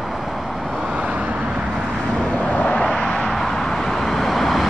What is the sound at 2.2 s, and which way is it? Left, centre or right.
Vehicle, left.